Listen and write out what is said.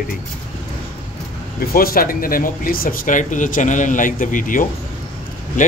Before starting the demo, please subscribe to the channel and like the video.